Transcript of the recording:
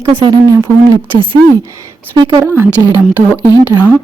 ఇక Saranya phone lift చేసి speaker on చేయడంతో ఏంట్రా?